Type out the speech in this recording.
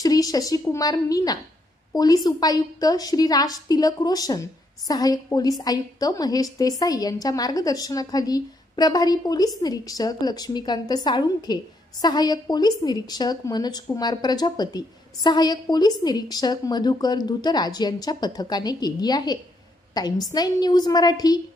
Shri Sasikumar Meena, police उपायुक्त श्री राज तिलक रोशन, सहाय्यक police आयुक्त महेश देसाई यांच्या मार्गदर्शनाखाली प्रभारी पोलीस निरीक्षक लक्ष्मीकांत साळुंखे, सहाय्यक पोलीस निरीक्षक मनोज कुमार प्रजापती, सहाय्यक पोलीस निरीक्षक मधुकर धुतराज यांच्या पथकाने केली आहे. Times 9 news Marathi.